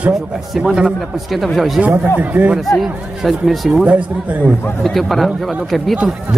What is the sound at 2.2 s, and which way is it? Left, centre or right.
Speech, right.